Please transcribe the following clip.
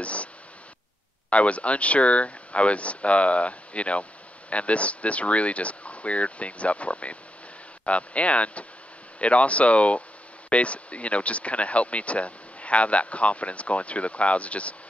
I was unsure. I was, you know, and this really just cleared things up for me. And it also, you know, just kind of helped me to have that confidence going through the clouds. Just